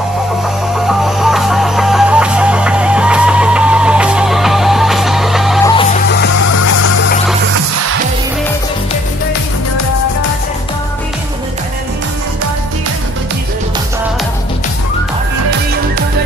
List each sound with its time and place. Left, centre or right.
0.7 s music: centre
5.8 s music: left